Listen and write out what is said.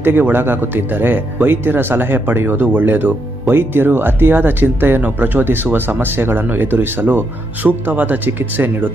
ಚಿಂತೆಗೆ ಒಳಗಾಗುತ್ತಿದ್ದರೆ ವೈದ್ಯರ ಸಲಹೆ ಪಡೆಯುವುದು ಒಳ್ಳೆಯದು. ವೈದ್ಯರು ಅತಿಯಾದ ಚಿಂತೆಯನ್ನು ಪ್ರಚೋದಿಸುವ ಸಮಸ್ಯೆಗಳನ್ನು ಎದುರಿಸಲು ಸೂಕ್ತವಾದ ಚಿಕಿತ್ಸೆ ನೀಡುತ್ತಾರೆ.